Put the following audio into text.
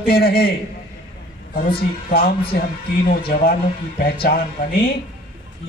रहे और उसी काम से हम तीनों जवानों की पहचान बनी।